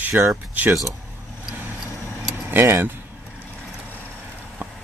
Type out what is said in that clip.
Sharp chisel. And